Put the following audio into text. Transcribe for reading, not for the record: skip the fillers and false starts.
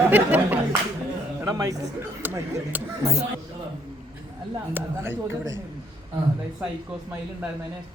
എടാ മൈക്ക്. അല്ല, അതാണ് ചോദ്യം. അതായത് സൈക്കോ സ്മൈൽ ഉണ്ടായിരുന്നതിനെ.